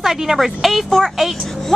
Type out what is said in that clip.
ID number is A48.